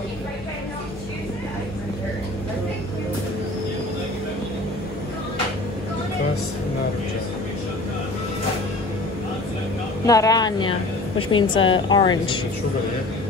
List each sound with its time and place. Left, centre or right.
10.0 s a woman's voice: centre